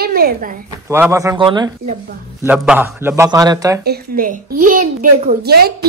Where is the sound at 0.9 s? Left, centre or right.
Centre.